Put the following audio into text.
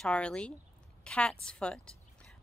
Charlie, Cat's Foot.